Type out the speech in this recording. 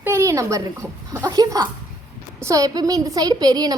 பெரிய நம்பர் இருக்கும், ஓகேவா? ஸோ எப்பயுமே இந்த சைடு பெரிய.